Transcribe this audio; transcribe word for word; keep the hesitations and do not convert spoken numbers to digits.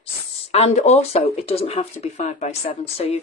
And also, it doesn't have to be five by seven, so you